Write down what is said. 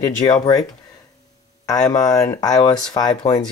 To jailbreak. I'm on iOS 5.0.